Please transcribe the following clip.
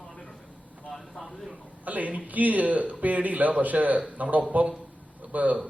അല്ല, എനിക്ക് പേടിയില്ല. പക്ഷെ നമ്മുടെ ഒപ്പം ഇപ്പൊ